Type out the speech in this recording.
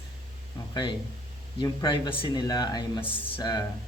Okay. Yung privacy nila ay mas